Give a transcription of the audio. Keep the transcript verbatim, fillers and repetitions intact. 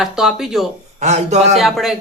તો આપી જો. હા, ઈ તો પછી આપણે.